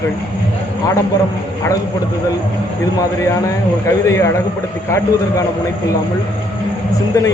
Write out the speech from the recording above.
ஆடம்பரம், அழகுபடுத்துதல் இது மாதிரியான ஒரு கவிதையை அழகுபடுத்தி காட்டுவதற்கான முனைப்பு இல்லாமல் சிந்தனை.